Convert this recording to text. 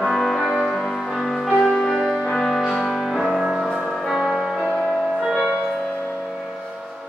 (no speech)